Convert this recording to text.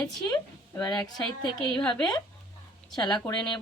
এবার এক সাইড থেকে এইভাবে চেলা করে নেব।